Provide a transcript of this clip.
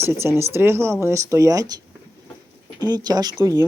Місяця не стригла, вони стоять і тяжко їм.